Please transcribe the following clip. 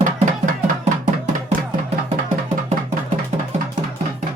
(no speech)